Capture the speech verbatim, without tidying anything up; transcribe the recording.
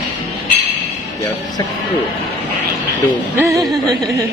เดี๋ยวสักครู่ ดูดูก่อน